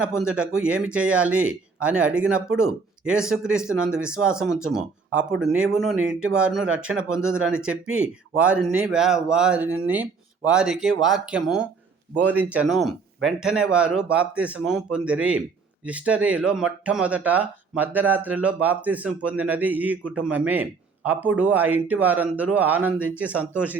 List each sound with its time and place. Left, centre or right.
0.2 s speech: centre
7.7 s speech: right
8.4 s speech: centre